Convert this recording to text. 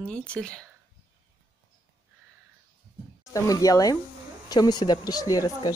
Что мы делаем? Чем мы сюда пришли, расскажи.